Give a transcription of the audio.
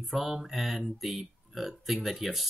from and the thing that you have.